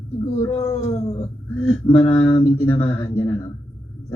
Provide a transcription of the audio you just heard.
Siguro maraming tinamaan dyan, ano.